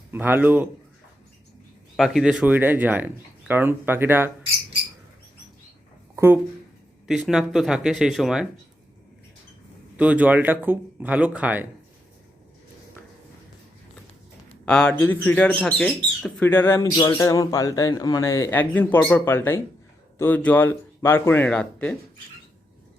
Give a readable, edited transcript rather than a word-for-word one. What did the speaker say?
ভালো পাখিদের শরীরে যায়, কারণ পাখিরা খুব তৃষ্ণার্ত থাকে সেই সময়, তো জলটা খুব ভালো খায়। আর যদি ফিডার থাকে তো ফিডারে আমি জলটা যেমন পাল্টাই, মানে একদিন পর পর পাল্টাই, তো জল বার করে নিই রাত্রে।